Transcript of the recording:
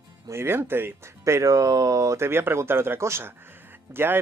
Muy bien, Teddy. Pero te voy a preguntar otra cosa. Ya.